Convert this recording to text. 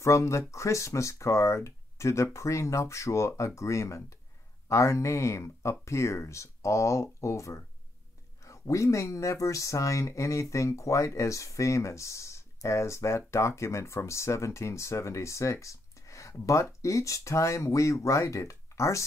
From the Christmas card to the prenuptial agreement, our name appears all over. We may never sign anything quite as famous as that document from 1776, but each time we write it, our